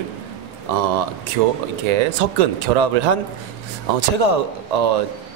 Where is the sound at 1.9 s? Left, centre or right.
Right.